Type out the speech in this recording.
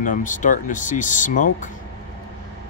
I'm starting to see smoke.